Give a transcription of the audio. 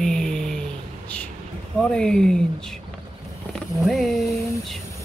Orange, orange, orange.